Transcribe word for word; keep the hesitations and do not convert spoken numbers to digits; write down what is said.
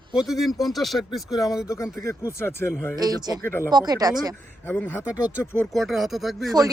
প্রতিদিন পঞ্চাশ ষাট পিস করে আমাদের দোকান থেকে খুচরা সেল হয়। এই যে পকেট আলা, পকেট আছে। এবং হাতাটা হচ্ছে ফোর কোয়ার্টার হাতা থাকবে।